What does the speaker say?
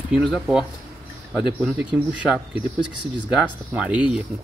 Pinos da porta, para depois não ter que embuchar, porque depois que se desgasta com areia, com